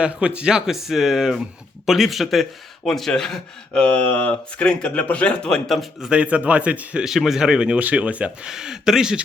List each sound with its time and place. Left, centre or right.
0.0 s speech: right; by 3.4 s centre
3.8 s speech: left
5.5 s speech: centre
6.0 s speech: right
7.0 s speech: centre
7.8 s speech: right
8.4 s speech: centre